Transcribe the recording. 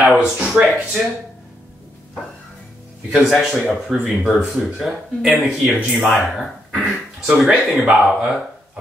I was tricked because it's actually a Peruvian bird flute in the key of G minor. So the great thing about a